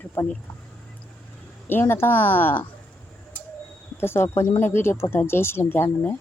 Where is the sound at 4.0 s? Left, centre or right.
Left.